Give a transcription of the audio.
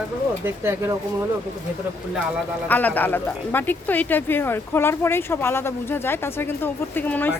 দেখতে একই রকম হলেও কিন্তু ভেতরে খুললে আলাদা আলাদা। আলাদা আলাদা। বাটিক তো এই টাইপের হয়, খোলার পরেই সব আলাদা বোঝা যায়। তাছাড়া কিন্তু উপর থেকে মনে হয়।